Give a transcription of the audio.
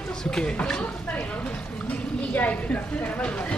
Suke.